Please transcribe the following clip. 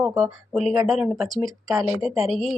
ఒక ఉల్లిగడ్డ, 2 పచ్చిమిరపకాయలు అయితే తరిగి.